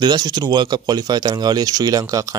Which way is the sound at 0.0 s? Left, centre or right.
Right.